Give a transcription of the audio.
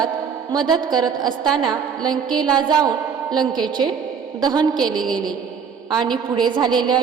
मदत करत असताना लंकेला जाऊन लंकेचे दहन केले गेले आणि पुढे झालेल्या.